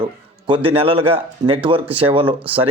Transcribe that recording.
కొద్ది నెలలుగా నెట్వర్క్ సేవలు.